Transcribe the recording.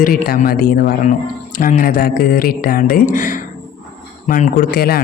കീറിയിട്ടാൽ മതി എന്ന് പറഞ്ഞു. അങ്ങനെ അതാ കീറിയിട്ടാണ്ട് മൺകുടുക്കയിലാണ്.